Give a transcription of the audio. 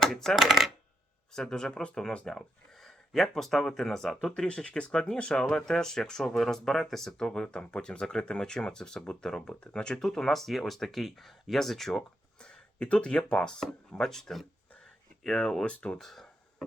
Від себе. Все дуже просто, воно зняло. Як поставити назад? Тут трішечки складніше, але теж, якщо ви розберетеся, то ви там потім закритими очима це все будете робити. Значить, тут у нас є ось такий язичок, і тут є паз. Бачите? Ось тут.